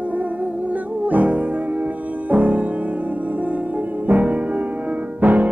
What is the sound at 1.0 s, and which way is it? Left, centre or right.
Music, right.